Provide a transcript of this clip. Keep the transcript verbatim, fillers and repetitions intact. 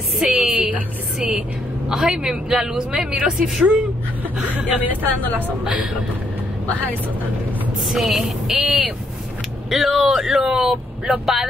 Sí, sí. Ay, me- la luz me miro así. Y a mí me está dando la sombra, yo creo. Baja eso tal vez. Sí, y lo, lo, lo padre.